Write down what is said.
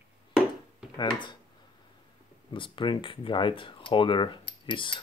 And the spring guide holder is